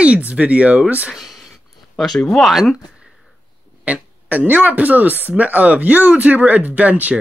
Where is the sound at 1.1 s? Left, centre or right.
Centre.